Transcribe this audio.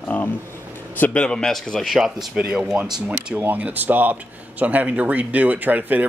It's a bit of a mess because I shot this video once and went too long and it stopped. So I'm having to redo it, try to fit